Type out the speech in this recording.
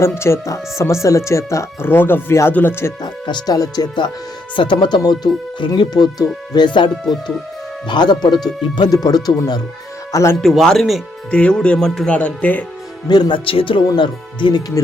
చేత, సమస్యల చేత, రోగ వ్యాధుల చేత, కష్టాల చేత సతమతమవుతూ, కృంగిపోతూ, వేసాడిపోతూ, బాధపడుతూ, ఇబ్బంది పడుతూ ఉన్నారు. అలాంటి వారిని దేవుడు ఏమంటున్నాడంటే, మీరు నా చేతిలో ఉన్నారు, దీనికి మీరు